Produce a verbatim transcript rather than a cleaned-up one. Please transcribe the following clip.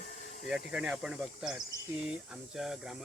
या ठिकाणी आपण बघतात की आमच्या ग्राम.